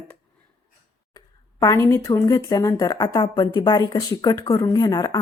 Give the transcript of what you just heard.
पाणी निथळून घेतल्यानंतर आता आपण ती बारीक अशी कट करून घेणार.